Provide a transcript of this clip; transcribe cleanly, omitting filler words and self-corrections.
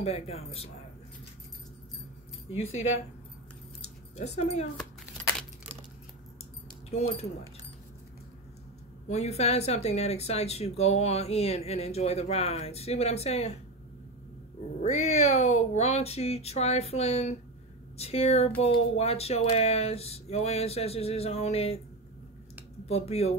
Back down the slide. You see that? That's some of y'all doing too much. When you find something that excites you, go on in and enjoy the ride. See what I'm saying? Real raunchy, trifling, terrible, watch your ass. Your ancestors is on it. But be